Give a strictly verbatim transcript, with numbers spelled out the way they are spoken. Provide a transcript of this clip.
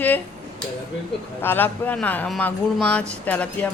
Tilapia না মাগুর মাছ, tilapia.